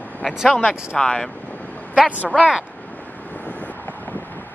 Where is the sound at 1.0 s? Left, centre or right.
Centre.